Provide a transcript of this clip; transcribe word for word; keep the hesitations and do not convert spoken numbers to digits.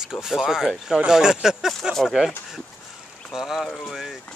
Go far. That's okay. No, no. You, okay. Far away.